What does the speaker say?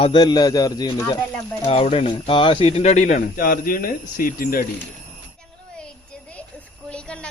അതല്ല ചാർജ് ചെയ്യുന്നത്, അവിടെയാണ്, ആ സീറ്റിന്റെ അടിയിലാണ് ചാർജ് ചെയ്യണത്, സീറ്റിന്റെ അടിയിൽ. ഞങ്ങൾ മേടിച്ചത് സ്കൂളിൽ.